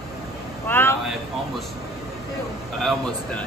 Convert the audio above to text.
Wow. Yeah, I almost.